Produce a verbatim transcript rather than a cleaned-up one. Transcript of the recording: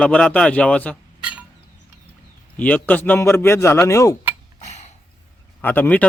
बरं आता जेवाचा एकच नंबर बेत झाला नाही हो. आता मीठ.